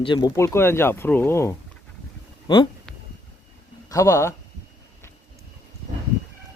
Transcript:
이제 못 볼 거야, 이제 앞으로. 어? 가봐.